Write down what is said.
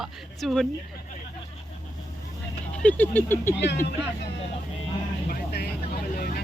ศูนย์